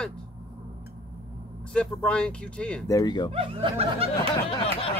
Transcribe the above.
Except for Brian Q10. There you go.